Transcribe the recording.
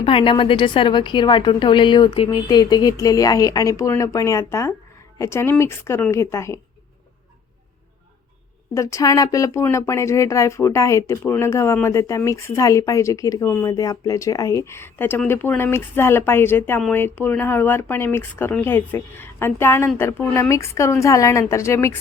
भांड्यामध्ये जे सर्व खीर वाटून ठेवलेली होती मी ते इथे घेतलेली आहे आणि पूर्णपणे आता याच्याने मिक्स करून घेत आहे. तर छान आपल्याला पूर्णपणे जे ड्रायफ्रूट आहे ते पूर्ण गव्हामध्ये त्या मिक्स झाली पाहिजे. खीर गहूमध्ये आपल्या जे आहे त्याच्यामध्ये पूर्ण मिक्स झालं पाहिजे, त्यामुळे पूर्ण हळूवारपणे मिक्स करून घ्यायचे. आणि त्यानंतर पूर्ण मिक्स करून झाल्यानंतर जे मिक्स